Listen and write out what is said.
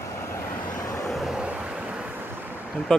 Yung